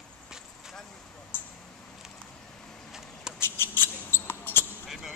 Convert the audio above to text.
Hey.